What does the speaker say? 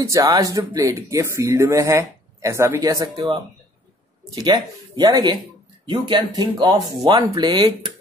Charged plate के field में है, ऐसा भी कह सकते हो आप, ठीक है। यानी कि you can think of one plate.